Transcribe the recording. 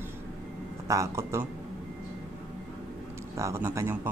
Takot to. Takot ng kanyang.